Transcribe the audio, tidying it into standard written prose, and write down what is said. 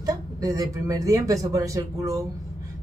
Desde el primer día empezó a ponerse el culo.